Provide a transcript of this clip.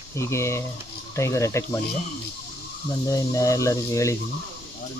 ಹೀಗೆ tiger attack ಮಾಡಿದೆ. ಬಂದು ಇನ್ನು ಎಲ್ಲರಿಗೂ ಹೇಳಿದ್ದೀನಿ.